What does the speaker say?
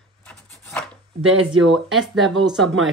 There's your S-level